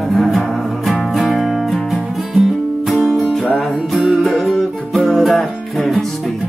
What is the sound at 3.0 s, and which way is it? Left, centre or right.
Music, centre.